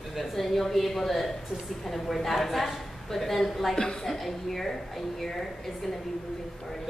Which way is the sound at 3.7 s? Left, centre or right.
Centre.